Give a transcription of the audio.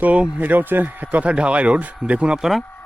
তো এটা হচ্ছে এক কথায় ঢালাই রোড, দেখুন আপনারা।